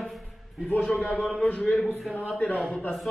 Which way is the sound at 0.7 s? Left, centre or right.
Left.